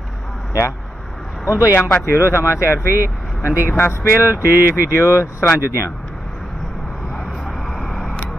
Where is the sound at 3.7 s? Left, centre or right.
Left.